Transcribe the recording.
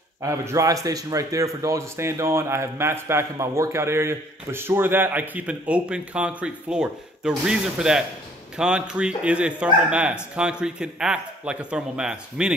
I have a dry station right there for dogs to stand on. I have mats back in my workout area. But short of that, I keep an open concrete floor. The reason for that, concrete is a thermal mass. Concrete can act like a thermal mass, meaning